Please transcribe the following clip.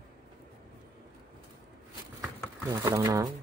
Lagyan ko lang ng